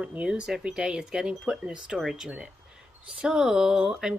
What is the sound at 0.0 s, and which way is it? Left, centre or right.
Speech, centre.